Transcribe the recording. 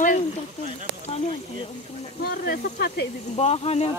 ᱦᱚᱨ ᱨᱮ ᱥᱟᱯᱷᱟ ᱴᱷᱮᱡ ᱤᱫᱤ ᱵᱟ, ᱦᱟᱱᱮ᱾